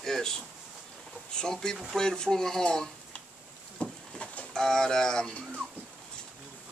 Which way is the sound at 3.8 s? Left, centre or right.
Left.